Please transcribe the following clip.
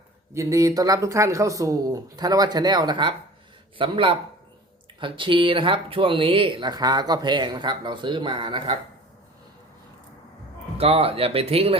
ยินดีต้อนรับทุกท่านเข้าสู่ธนวัฒน์ Channel นะครับสำหรับ ผักชีนะครับ ช่วงนี้ราคาก็แพงนะครับ เราซื้อมานะครับ ก็อย่าไปทิ้งนะ